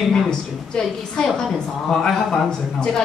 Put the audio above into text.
Ministry? 제가 이 사역하면서 I have answer now. 제가.